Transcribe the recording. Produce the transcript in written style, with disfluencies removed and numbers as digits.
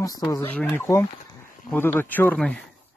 С женихом. Вот этот черный.